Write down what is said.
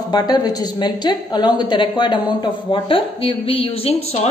Butter which is melted along with the required amount of water. We will be using salt.